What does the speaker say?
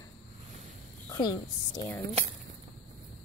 Clean stand.